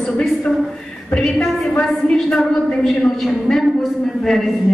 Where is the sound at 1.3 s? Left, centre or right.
Centre.